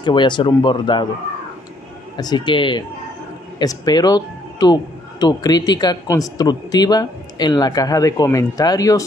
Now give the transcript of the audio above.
Que voy a hacer un bordado. Así que espero tu crítica constructiva en la caja de comentarios.